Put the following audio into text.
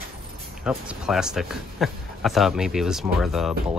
Oh, it's plastic. I thought maybe it was more of the bullet.